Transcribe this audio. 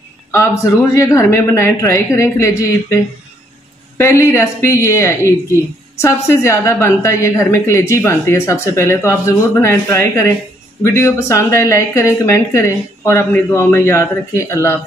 आप ज़रूर ये घर में बनाएं, ट्राई करें कलेजी ईद पे। पहली रेसिपी ये है ईद की, सबसे ज़्यादा बनता है ये घर में, कलेजी बनती है सबसे पहले। तो आप ज़रूर बनाएं, ट्राई करें। वीडियो पसंद आए लाइक करें, कमेंट करें और अपनी दुआओं में याद रखें। अल्लाह।